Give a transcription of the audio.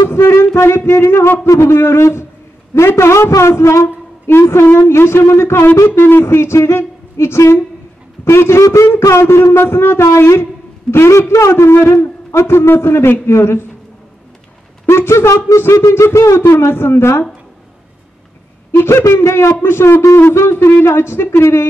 Dostların taleplerini haklı buluyoruz ve daha fazla insanın yaşamını kaybetmemesi için tecridin kaldırılmasına dair gerekli adımların atılmasını bekliyoruz. 367. F oturmasında 2000'de yapmış olduğu uzun süreli açlık grevi.